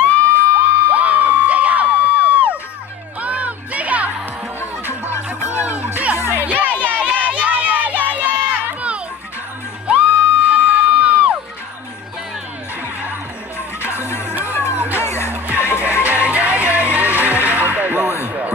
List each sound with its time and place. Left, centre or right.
0.3 s crowd: right
3.2 s music: right
7.0 s crowd: right
9.9 s music: right
14.3 s music: right
15.0 s music: left
15.3 s music: right
18.2 s a sound: right